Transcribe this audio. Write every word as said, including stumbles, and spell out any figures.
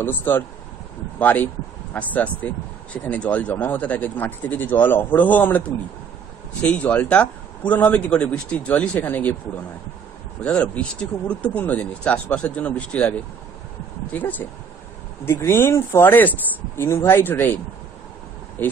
জলস্তর বাড়ে আস্তে আস্তে, সেখানে জল জমা হতে থাকে। মাটি থেকে যে জল অহরহ আমরা তুলি, সেই জলটা পূরণ হবে কি করে? বৃষ্টির জলই সেখানে গিয়ে পূরণ হয়। বোঝা গেল? বৃষ্টি খুব গুরুত্বপূর্ণ জিনিস, চাষবাসের জন্য বৃষ্টি লাগে, ঠিক আছে? The green forest invite rain. এই।